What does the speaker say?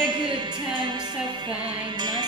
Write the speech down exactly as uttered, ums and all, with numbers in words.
Good times I find.